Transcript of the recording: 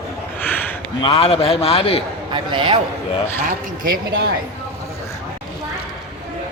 มาแล้วไปให้มาดิ หายไปแล้ว เหรอ หากินเค้กไม่ได้